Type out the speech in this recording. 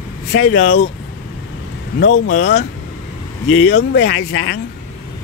Say rượu, nôn mửa, dị ứng với hải sản.